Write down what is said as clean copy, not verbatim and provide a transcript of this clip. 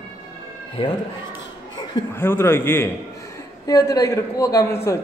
헤어드라이기. 헤어드라이기. 헤어드라이기를 구워가면서.